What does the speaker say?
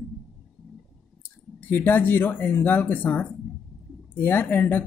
Theta 0 angle के साथ air and.